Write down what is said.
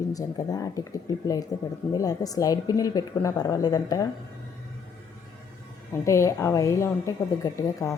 చూపించాను కదా, ఆ టిక్ టిక్ క్లిప్లు అయితే పెడుతుంది. లేకపోతే స్లైడ్ పిన్నులు పెట్టుకున్నా పర్వాలేదంట. అంటే ఆ వైలా ఉంటే కొద్దిగా గట్టిగా.